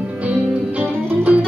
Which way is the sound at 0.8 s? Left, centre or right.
Right.